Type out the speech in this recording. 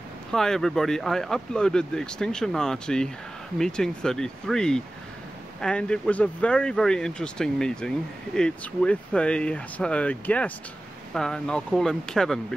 Hi everybody, I uploaded the Extinctionati meeting 33 and it was a very, very interesting meeting. It's with a guest, and I'll call him Kevin.